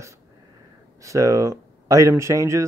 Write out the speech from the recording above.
So item changes.